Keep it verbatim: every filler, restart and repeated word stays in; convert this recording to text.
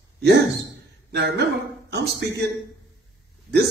Yes. Now remember, I'm speaking, this